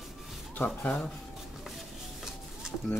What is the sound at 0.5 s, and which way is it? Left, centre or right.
Speech, left.